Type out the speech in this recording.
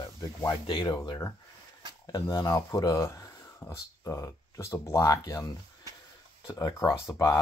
That big wide dado there. And then I'll put just a block in across the bottom.